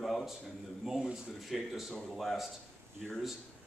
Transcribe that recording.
About and the moments that have shaped us over the last years.